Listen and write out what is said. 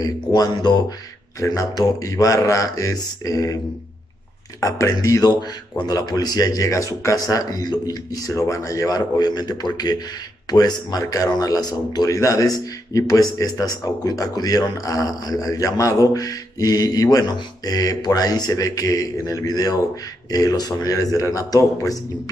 Cuando Renato Ibarra es aprendido, cuando la policía llega a su casa y se lo van a llevar, obviamente porque pues marcaron a las autoridades y pues estas acudieron al llamado y bueno, por ahí se ve que en el video los familiares de Renato pues